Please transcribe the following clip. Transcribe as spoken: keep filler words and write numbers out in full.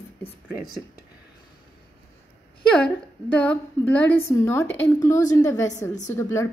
Is present. Here the blood is not enclosed in the vessel, so the blood